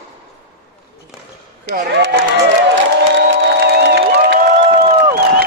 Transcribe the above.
Хорош.